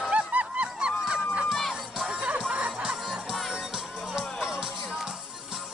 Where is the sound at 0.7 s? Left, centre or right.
Right.